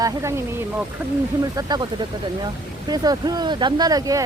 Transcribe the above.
회장님이 뭐 큰 힘을 썼다고 들었거든요. 그래서 그 남다르게.